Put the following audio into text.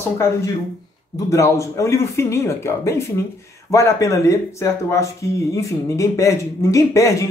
Carandiru, do Drauzio. É um livro fininho aqui, ó, bem fininho. Vale a pena ler, certo? Eu acho que, enfim, ninguém perde em